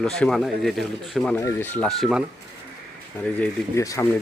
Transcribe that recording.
হলো সীমানা, এই যে এটা হলো সীমানা, এই যে লাস্ট সীমানা। আর এই যে এই দিক দিয়ে সামনে।